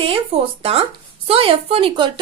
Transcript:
Same force தான். So F1 equal to